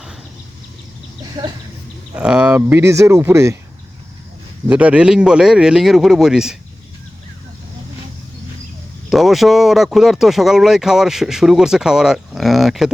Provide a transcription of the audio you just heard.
ব্রিজের উপরে, যেটা রেলিং বলে, রেলিংয়ের উপরে বসেছে। তো অবশ্য ওরা ক্ষুধার্ত, সকালবেলায় খাবার শুরু করছে, খাবার খেতে।